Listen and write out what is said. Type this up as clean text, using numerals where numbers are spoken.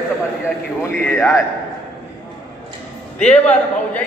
समझिया कि होली है आज। देवर भौजाई।